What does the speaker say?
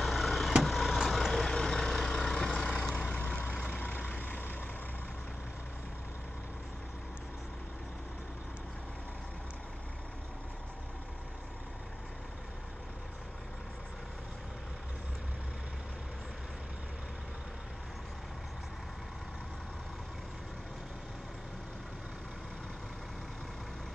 (no speech)